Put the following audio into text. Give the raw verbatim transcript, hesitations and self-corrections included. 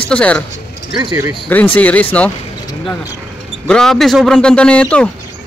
Ito, sir? Green Series. Green Series, no? Ganda na. Grabe, sobrang ganda nito.